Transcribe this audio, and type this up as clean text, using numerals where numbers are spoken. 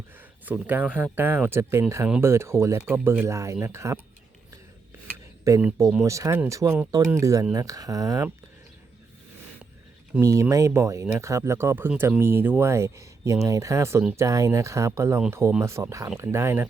0959 จะเป็นทั้งเบอร์โทรและก็เบอร์ไลน์นะครับ เป็นโปรโมชั่นช่วงต้นเดือนนะครับ มีไม่บ่อยนะครับ แล้วก็เพิ่งจะมีด้วย ยังไงถ้าสนใจนะครับ ก็ลองโทรมาสอบถามกันได้นะ